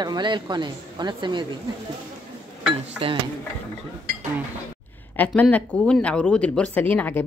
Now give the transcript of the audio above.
عملاء القناة، قناة سامية زين. ماشي تمام. ماشي. أتمنى تكون عروض البورسلين عجبتكم.